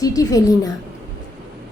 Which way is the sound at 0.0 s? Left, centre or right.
Centre.